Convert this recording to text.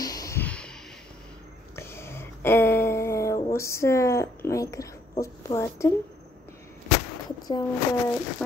Осы Майнкрафт болатын. Кәдімгі.